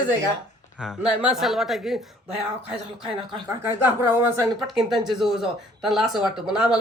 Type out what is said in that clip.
आहे का? हा. नाही, माणसाला वाटाय की भया काय झालं, काय ना काय काय काय घाबरावं माणसाने पटकन त्यांच्या जवळ जावं, त्यांना असं वाटतं, पण आम्हाला.